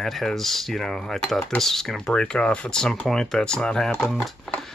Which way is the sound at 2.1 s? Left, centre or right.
Left.